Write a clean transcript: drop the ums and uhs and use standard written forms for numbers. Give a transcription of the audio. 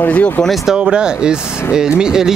Les digo, con esta obra es el